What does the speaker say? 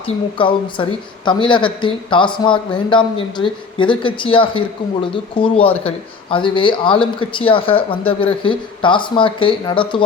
அதிமுகவும் சரி, தமிழகத்தில் டாஸ்மாக் வேண்டாம் என்று எதிர்க்கட்சியாக இருக்கும் பொழுது கூறுவார்கள். அதுவே ஆளும் கட்சியாக வந்த பிறகு டாஸ்மாக்கை நடத்துவார்கள்.